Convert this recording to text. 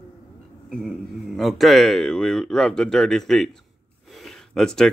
Okay, we rub the dirty feet. Let's take